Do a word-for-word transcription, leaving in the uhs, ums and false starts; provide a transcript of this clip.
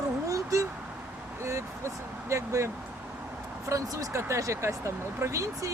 Бургунд, е, якби французька теж якась там провінція.